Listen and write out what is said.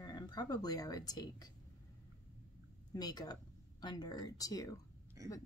And probably I would take makeup under too. But